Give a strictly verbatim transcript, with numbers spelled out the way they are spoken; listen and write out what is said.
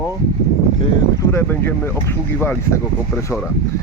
które będziemy obsługiwali z tego kompresora.